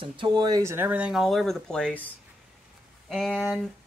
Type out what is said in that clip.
And toys and everything all over the place. And